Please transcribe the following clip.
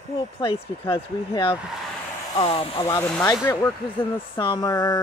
Cool place because we have a lot of migrant workers in the summer.